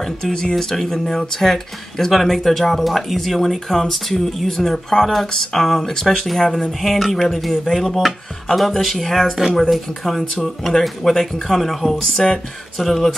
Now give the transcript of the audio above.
Enthusiast or even nail tech is going to make their job a lot easier when it comes to using their products, especially having them handy, readily available. I love that she has them where they can come in a whole set so that it looks